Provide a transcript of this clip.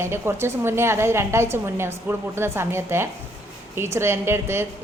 അതിന്റെ കുറച്ച് ദിവസം മുന്നേ, അതായത് രണ്ടാഴ്ച മുന്നേ സ്കൂൾ പൂട്ടുന്ന സമയത്ത് ടീച്ചർ എന്റെ അടുത്ത്